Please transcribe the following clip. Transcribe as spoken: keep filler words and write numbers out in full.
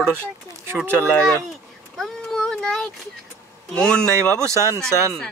Photo shoot चल रहा है इधर। मून नहीं बाबू, सन सन।